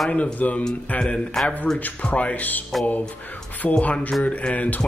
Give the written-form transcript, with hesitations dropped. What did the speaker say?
Of them at an average price of $420.